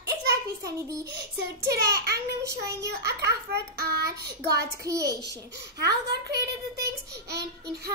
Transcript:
It's back with Sannidhi. So today I'm going to be showing you a craft work on God's creation. How God created the things and in how